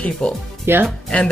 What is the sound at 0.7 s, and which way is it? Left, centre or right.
Speech, right.